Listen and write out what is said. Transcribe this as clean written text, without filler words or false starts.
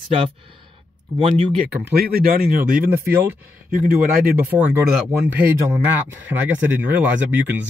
Stuff. When you get completely done and you're leaving the field, you can do what I did before and go to that one page on the map. And I guess I didn't realize it, but you can